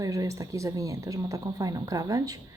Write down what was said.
Że jest taki zawinięty, że ma taką fajną krawędź.